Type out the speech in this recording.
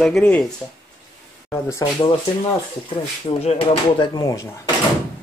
Загреется. Градусов до 18, в принципе, уже работать можно.